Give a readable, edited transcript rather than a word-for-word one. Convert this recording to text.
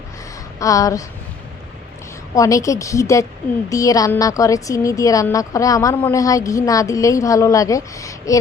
আর অনেকে ঘি দিয়ে রান্না করে, চিনি দিয়ে রান্না করে। আমার মনে হয় ঘি না দিলেই ভালো লাগে। এর।